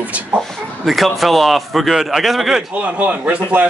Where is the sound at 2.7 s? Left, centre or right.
Right.